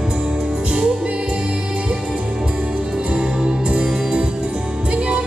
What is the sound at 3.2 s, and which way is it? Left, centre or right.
Music, right.